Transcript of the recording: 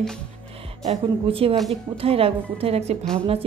এখন গুছিয়ে ভাবছি কোথায় রাখবো, কোথায় রাখছি, ভাবনা।